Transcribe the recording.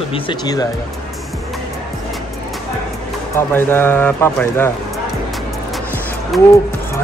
तो बीच से चीज़ आएगा। पापाइदा पापाइदा। ओ।